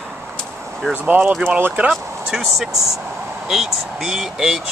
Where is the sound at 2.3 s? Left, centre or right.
Centre.